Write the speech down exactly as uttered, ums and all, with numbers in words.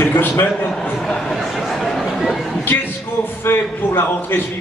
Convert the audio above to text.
Quelques semaines. Qu'est-ce qu'on fait pour la rentrée suivante?